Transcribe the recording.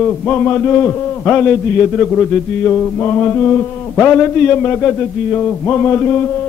Mamadu, ale ti ye terekoro tɛ ti yo Mamadu, ale ti ye mɛlɛkɛ tɛ ti yo Mamadu.